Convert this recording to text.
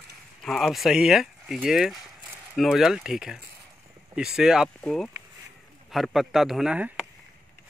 हाँ, अब सही है, ये नोजल ठीक है। इससे आपको हर पत्ता धोना है।